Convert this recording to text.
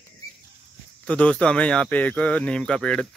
तो दोस्तों हमें यहाँ पे एक नीम का पेड़